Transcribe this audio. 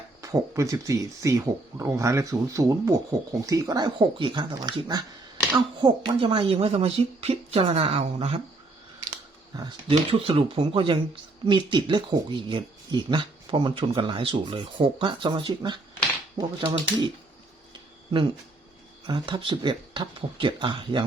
6เป็น14 4 6ลงท้ายเลข0 0บวก6คงที่ก็ได้6อีกครับสมาชิกนะเอา6มันจะมาอีกไหมสมาชิกพิจารณาเอานะครับ เดี๋ยวชุดสรุปผมก็ยังมีติดเลข6อีกนะเพราะมันชนกันหลายสูตรเลย6นะสมาชิกนะ งวดประจำวันที่1/11/67อ่ะยัง